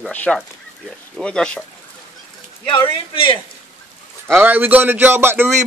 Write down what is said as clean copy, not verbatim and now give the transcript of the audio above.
A shot. Yes, it was a shot. Yo, replay. All right, we're going to draw back the replay.